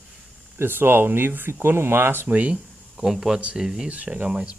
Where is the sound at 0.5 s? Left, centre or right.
Right.